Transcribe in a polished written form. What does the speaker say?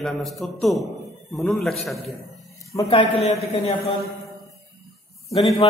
नसतो तो, म्हणून लक्षात घ्या. मग काय केलं या ठिकाणी आपण गणित?